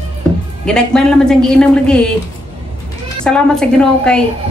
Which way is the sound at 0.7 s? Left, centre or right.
Centre.